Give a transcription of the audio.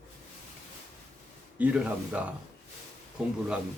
일을 합니다. 공부를 합니다.